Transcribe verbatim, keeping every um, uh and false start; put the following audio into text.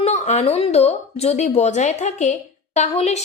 আনন্দ যদি বজায় থাকে, তাহলে।